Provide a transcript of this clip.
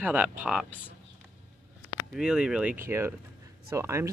How that pops. Really, really cute. So I'm just